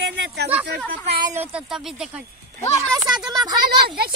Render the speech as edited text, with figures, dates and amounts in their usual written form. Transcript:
तभी तोर पापा आलो तो तभी देखो पैसा जमा कर लो।